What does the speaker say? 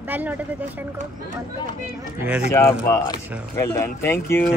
Bell notification को on पे कर देना। शाबाश, well done, thank you.